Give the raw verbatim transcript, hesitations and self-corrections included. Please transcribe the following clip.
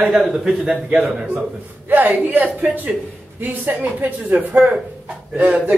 Doubt there's a picture of them together on there or something. Yeah, he has pictures. He sent me pictures of her, uh, the.